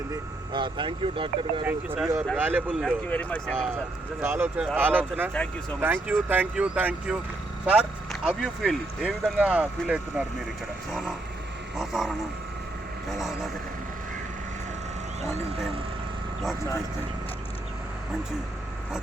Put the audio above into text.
Thank you doctor గారు for your valuable Thank you very much, sir. ఆలోచన. Thank you so much. Thank you, thank you, thank you sir. How you feel? ఏ విధంగా feel అవుతున్నారు మీరు ఇక్కడ? చాలా వాతావరణం చాలా ఆహ్లాదకరంగా. Morning time walking చేస్తే మంచి.